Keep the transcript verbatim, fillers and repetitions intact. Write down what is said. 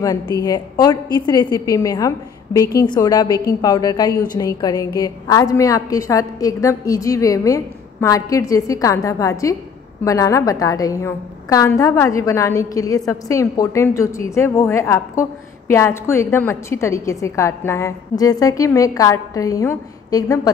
बनती है। और इस रेसिपी में हम baking soda, baking powder का यूज नहीं करेंगे। आज मैं आपके साथ एकदम इजी वे में मार्केट जैसी कांदा भाजी बनाना बता रही हूँ। कांदा भाजी बनाने के लिए सबसे इम्पोर्टेंट जो चीज़ है वो है आपको प्याज को एकदम अच्छी तरीके से काटना है। जैसा कि मैं काट रही हूँ, एकदम।